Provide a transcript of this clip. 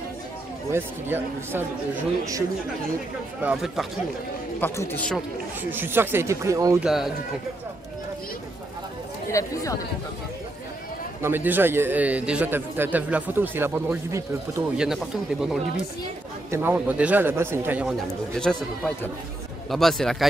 Où est-ce qu'il y a du sable jaune chelou qui est, bah, en fait partout, partout t'es chiante. Je suis sûr que ça a été pris en haut du pont. Il y en a plusieurs des ponts comme ça. Non mais déjà, t'as vu la photo, c'est la banderole du bip, poteau, il y en a partout des banderoles du bip. C'est marrant, bon déjà là-bas c'est une carrière en herbe, donc déjà ça peut pas être là-bas. Là-bas c'est la carrière.